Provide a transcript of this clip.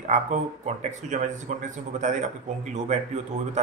आपको कॉन्टैक्ट्स को जो इमरजेंसी कॉन्टैक्ट्स उनको बता देगा, आपके फ़ोन की लो बैटरी हो तो वो भी बता।